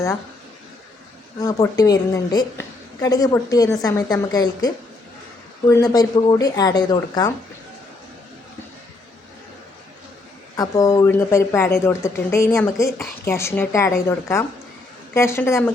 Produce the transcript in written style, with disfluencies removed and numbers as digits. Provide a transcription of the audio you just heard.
പൊട്ടി വരുന്നുണ്ട്. കടുക് പൊട്ടി വരുന്ന സമയത്ത് നമുക്ക് അതിലേക്ക് ഉഴുന്ന് പരിപ്പ് കൂടി ആഡ് ചെയ്ത് കൊടുക്കാം. അപ്പോൾ ഉഴുന്ന് പരിപ്പ് ആഡ് ചെയ്ത് കൊടുത്തിട്ടുണ്ട്. ഇനി നമുക്ക് cashew nut add ചെയ്ത് കൊടുക്കാം. കാഷ്യൂനട്ട് നമുക്ക്